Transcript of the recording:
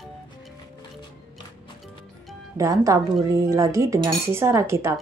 Dan taburi lagi dengan sisa ragi.